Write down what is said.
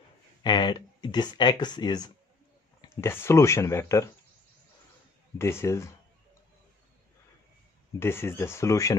And this x is the solution vector. This is the solution.